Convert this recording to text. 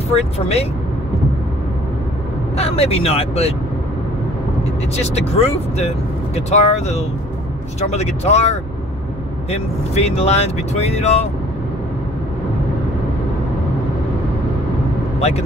Different for me? Maybe not, but it's just the groove, the guitar, the strum of the guitar, him feeding the lines between it all. Liking